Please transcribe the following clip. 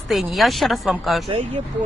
Я ще раз вам кажу. Це є.